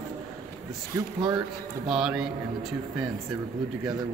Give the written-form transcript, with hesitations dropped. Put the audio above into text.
The scoop part, the body, and the two fins, they were glued together.